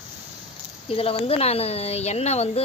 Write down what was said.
இதில் வந்து நான் எண்ணெய் வந்து